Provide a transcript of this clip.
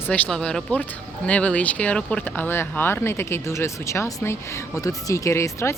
Зайшла в аеропорт, невеличкий аеропорт, але гарний, такий дуже сучасний. Отут стійки реєстрації.